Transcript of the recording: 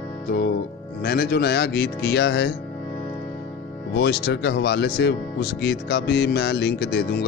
तो मैंने जो नया गीत किया है वो ईस्टर के हवाले से, उस गीत का भी मैं लिंक दे दूँगा।